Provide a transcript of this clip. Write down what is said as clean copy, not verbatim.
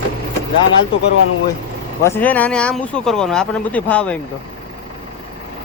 આમ હાલતું કરવાનું હોય. પછી છે ને આને આમ ઊંચું કરવાનું, આપણને બધું ફાવે એમ તો.